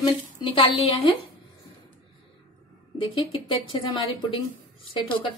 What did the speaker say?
में निकाल लिया है। देखिए कितने अच्छे से हमारी पुडिंग सेट होकर।